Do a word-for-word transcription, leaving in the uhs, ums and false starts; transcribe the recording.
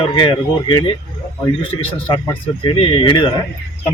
ಅವ್ರಿಗೆ, ರಘು ಅವ್ರಿಗೆ ಹೇಳಿ ಇನ್ವೆಸ್ಟಿಗೇಷನ್ ಸ್ಟಾರ್ಟ್ ಮಾಡಿಸಿ ಅಂತ ಹೇಳಿ ಹೇಳಿದ್ದಾರೆ.